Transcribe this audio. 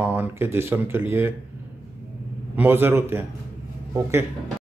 के जिस्म के लिए मुज़िर होते हैं। ओके।